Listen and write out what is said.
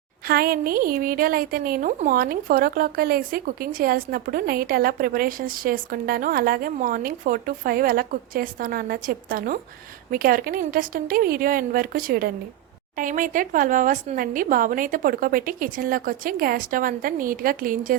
Hi అండి, ఈ వీడియోలో అయితే నేను మార్నింగ్ 4 o'clock లేసి కుకింగ్ చేయాల్సినప్పుడు నైట్ ఎలా ప్రిపరేషన్స్ చేసుకుంటాను, అలాగే మార్నింగ్ 4 to 5 ఎలా కుక్ చేస్తాను అన్నది చెప్తాను. మీకు ఎవరికైనా ఇంట్రెస్ట్ ఉంటే వీడియో ఎండ్ వరకు చూడండి. టైం అయితే 12 అవర్స్ ఉందండి. బాబునైతే పడుకోబెట్టి కిచెన్లోకి వచ్చి గ్యాస్ స్టవ్ అంతా నీట్గా క్లీన్.